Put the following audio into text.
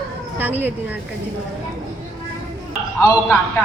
चांगली होती नाटकाची गोष्ट. अहो काका.